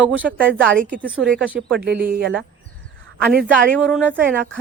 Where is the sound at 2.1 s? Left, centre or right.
Right.